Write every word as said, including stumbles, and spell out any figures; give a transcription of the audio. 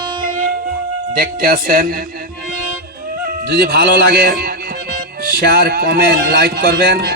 দেখতে আছেন। যদি ভালো লাগে share, comment, like করবেন।